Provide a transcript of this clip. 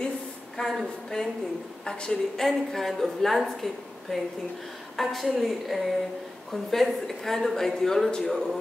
This kind of painting, actually any kind of landscape painting, actually conveys a kind of ideology.